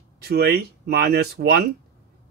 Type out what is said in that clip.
2a minus 1.